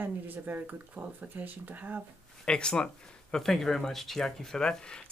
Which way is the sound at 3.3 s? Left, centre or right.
Centre.